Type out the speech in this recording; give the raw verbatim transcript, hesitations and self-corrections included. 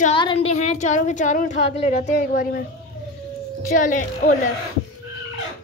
चार अंडे हैं, चारों के चारों उठा के ले जाते हैं एक बारी में। चले ओले।